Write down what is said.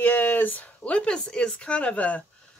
Lupus is kind of a